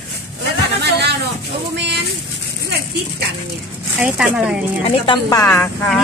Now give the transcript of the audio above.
แล้วน้ำมันลาวเนาะ โอ้ บ่แม่น เรื่องติดกันเนี่ย อันนี้ตำอะไรเนี่ย อันนี้ตำป่าค่ะ